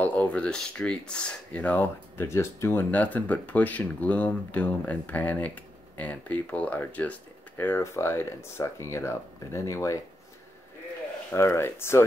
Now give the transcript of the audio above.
All over the streets, you know, they're just doing nothing but pushing gloom, doom, and panic, and people are just terrified and sucking it up. But anyway, all right, so.